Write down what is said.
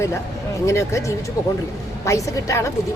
ഇങ്ങനെയൊക്കെ ജീവിച്ചു പോയിക്കൊണ്ടിരിക്കും. പൈസ കിട്ടാണ്.